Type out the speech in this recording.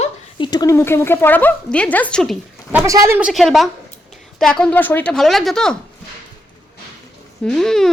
একটুখানি মুখে মুখে পড়াবো, দিয়ে জাস্ট ছুটি, তারপর সারাদিন বসে খেলবা। তো এখন তোমার শরীরটা ভালো লাগছে তো?